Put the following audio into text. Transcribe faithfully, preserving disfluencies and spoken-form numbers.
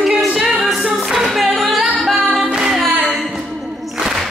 Que je ressens sans perdre la paresse.